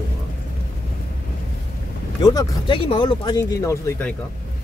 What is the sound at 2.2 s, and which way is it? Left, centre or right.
Speech, centre.